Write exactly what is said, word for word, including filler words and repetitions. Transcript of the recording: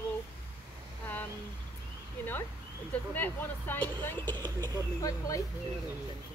Will, um, you know, does Matt want to say anything quickly?